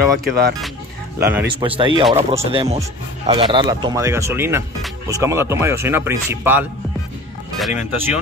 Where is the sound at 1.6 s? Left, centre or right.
Centre.